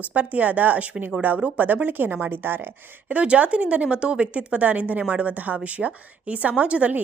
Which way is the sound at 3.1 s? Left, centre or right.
Right.